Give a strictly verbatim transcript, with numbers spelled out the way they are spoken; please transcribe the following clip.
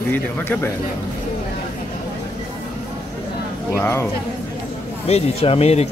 Video, ma che bello. Wow. Vedi, c'è America.